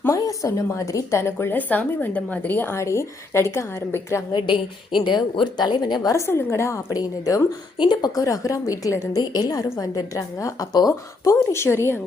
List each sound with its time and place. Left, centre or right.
0.1 s a woman's voice: left
4.3 s a woman's voice: left
6.1 s a woman's voice: left
7.8 s a woman's voice: left